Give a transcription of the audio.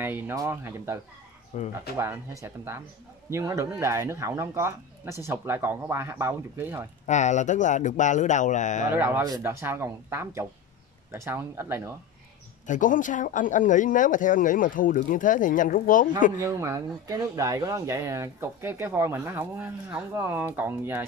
Nó 240. Ừ. Đợt thứ ba nó sẽ 88. Nhưng nó được nước đề, nước hậu nó không có, nó sẽ sụt lại còn có 30-40 kg thôi. À, là tức là được ba lứa đầu là lứa đầu thôi, đợt sau còn 80, đợt sau ít lại nữa. Thì cũng không sao, anh nghĩ nếu mà theo anh nghĩ mà thu được như thế thì nhanh rút vốn. Không, nhưng mà cái nước đề của nó như vậy, cục cái phôi mình nó không có còn.